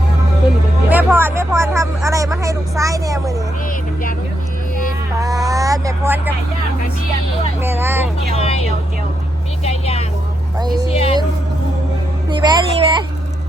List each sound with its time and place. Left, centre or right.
0.9 s vehicle: centre
5.1 s a sound: centre
7.6 s speech: centre
8.4 s a sound: centre
9.6 s vehicle: centre
10.8 s speech: centre
12.3 s speech: centre